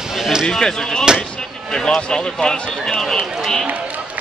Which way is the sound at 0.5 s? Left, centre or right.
Centre.